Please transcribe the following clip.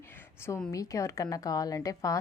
So మీకు ఎవరికన్నా కావాలంటే ఫాస్ట్.